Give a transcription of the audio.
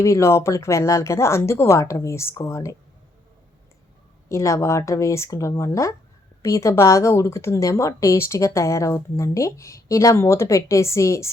ఇవి లోపలికి వెళ్ళాలి కదా, అందుకు వాటర్ వేసుకోవాలి. ఇలా వాటర్ వేసుకోవడం వల్ల పీత బాగా ఉడుకుతుందేమో, టేస్ట్గా తయారవుతుందండి. ఇలా మూత పెట్టేసి.